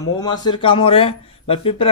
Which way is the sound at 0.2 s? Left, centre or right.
Centre.